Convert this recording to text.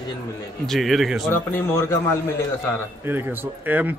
जी, ये देखिए। और अपनी मोहर का माल मिलेगा सारा। ये देखिए दोस्तों, M।